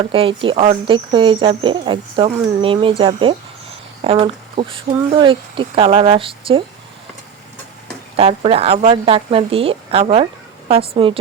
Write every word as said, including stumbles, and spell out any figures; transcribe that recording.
তরকারিটি অর্ধেক হয়ে যাবে, একদম নেমে যাবে, এমন খুব সুন্দর একটি কালার আসছে। তারপরে আবার ডাকনা দিয়ে আবার পাঁচ মিনিট।